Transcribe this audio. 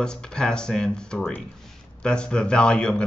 Let's pass in 3. That's the value I'm going